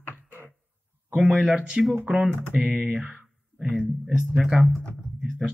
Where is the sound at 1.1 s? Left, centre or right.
Right.